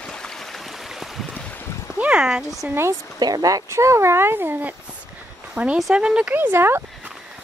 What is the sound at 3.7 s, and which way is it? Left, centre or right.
Speech, right.